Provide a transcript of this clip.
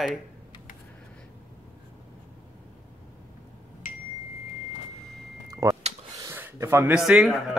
What? If I'm missing,